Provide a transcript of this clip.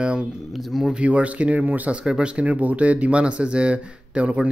মোৰ ভিউৱাৰ্ছখিনিৰ, মোৰ ছাবস্ক্ৰাইবাৰ্ছখিনিৰ বহুতে ডিমাণ্ড আছে যে তেওঁলোকৰ।